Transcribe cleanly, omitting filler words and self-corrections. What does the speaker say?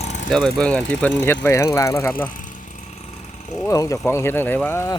เดี๋ยวไปเบิ่งกันที่เพิ่นเฮ็ดไว้ข้างล่างเนาะครับเนาะ โอ้ยของเจ้าของเฮ็ดจังไดวะ